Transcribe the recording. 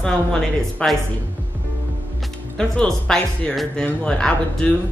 Son wanted it spicy. It's a little spicier than what I would do.